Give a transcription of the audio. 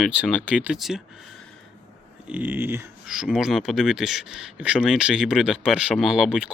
На китиці. І можна подивитись, якщо на інших гібридах перша могла бути.